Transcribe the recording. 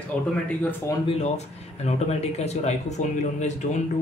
Automatic your phone will off and automatic guys your iQOO phone will on guys. Don't do